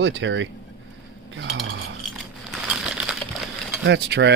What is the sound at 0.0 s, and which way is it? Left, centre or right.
Speech, right.